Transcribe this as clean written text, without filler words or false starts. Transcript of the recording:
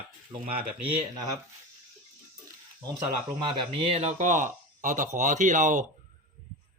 ลงมาแบบนี้นะครับ โน้มสลักลงมาแบบนี้แล้วก็เอาตะขอที่เรา